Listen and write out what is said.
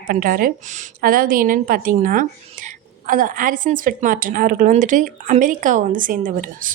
பண்ணுறாரு. அதாவது என்னென்னு பார்த்தீங்கன்னா, அது ஹாரிசன் ஸ்விஃப்ட் மார்டன் அவர்கள் வந்துட்டு அமெரிக்காவை வந்து சேர்ந்தவர்.